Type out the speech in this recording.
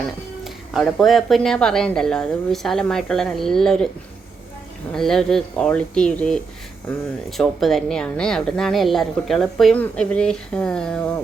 അവിടെ പോയാൽ പിന്നെ പറയണ്ടല്ലോ, അത് വിശാലമായിട്ടുള്ള നല്ലൊരു ക്വാളിറ്റി ഒരു ഷോപ്പ് തന്നെയാണ്. അവിടെ നിന്നാണ് എല്ലാവരും കുട്ടികളെപ്പോഴും ഇവർ.